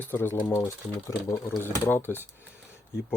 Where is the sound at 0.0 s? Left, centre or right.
Left.